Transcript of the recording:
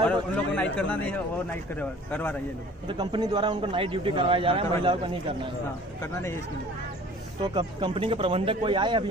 और उन लोगों को नाइट करना नहीं है, वो नाइट करवा रही है लोग। तो कंपनी द्वारा उनको नाइट ड्यूटी करवाया जा रहा है, महिलाओं का नहीं करना है। हाँ, करना नहीं है इसके लिए। तो कंपनी के प्रबंधक कोई आए अभी?